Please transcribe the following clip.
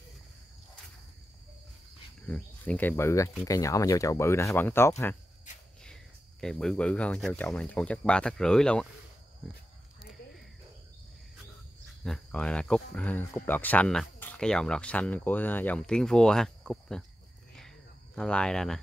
Những cây bự, những cây nhỏ mà vô chậu bự nè nó vẫn tốt ha. Cây bự bự không, vô chậu này chậu chắc 3 tấc rưỡi luôn á. Còn là cúc đọt xanh nè, cái dòng đọt xanh của dòng tiến vua ha, cúc nè, nó lai ra nè.